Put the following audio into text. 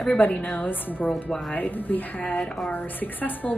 Everybody knows worldwide, we had our successful